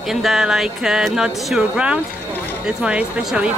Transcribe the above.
In the not sure ground. It's my specialty.